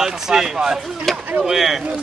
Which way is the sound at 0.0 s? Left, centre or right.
Centre.